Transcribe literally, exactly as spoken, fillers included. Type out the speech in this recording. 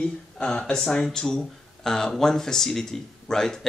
Uh, assigned to uh, one facility, right?